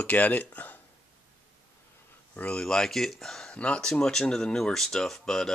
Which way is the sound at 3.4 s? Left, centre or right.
Centre.